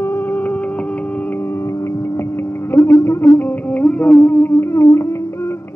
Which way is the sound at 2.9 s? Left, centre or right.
Left.